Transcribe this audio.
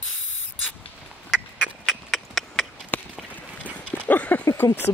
Komt ze.